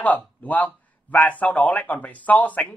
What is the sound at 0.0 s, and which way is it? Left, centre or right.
A man's voice, centre.